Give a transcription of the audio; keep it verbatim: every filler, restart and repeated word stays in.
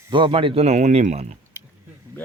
તો મારી તને હું નહીં માનું.